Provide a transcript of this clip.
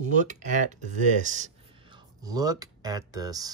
Look at this. Look at this.